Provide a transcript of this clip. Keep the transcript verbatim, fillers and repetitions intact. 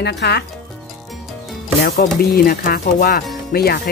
นะคะ แล้วก็บี้นะคะ เพราะว่าไม่อยากให้